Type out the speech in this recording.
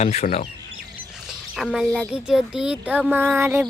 গান শোনাও। আমার লাগে যদি তোমার।